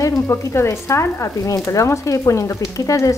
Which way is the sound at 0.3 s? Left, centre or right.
Left.